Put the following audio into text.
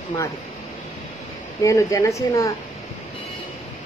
మాది. నేను జనసేన.